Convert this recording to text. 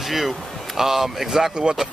You exactly what the